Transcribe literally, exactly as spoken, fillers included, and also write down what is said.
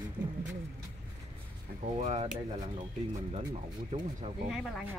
À, cô, đây là lần đầu tiên mình đến mộ của chú hay sao cô? Hai ba lần.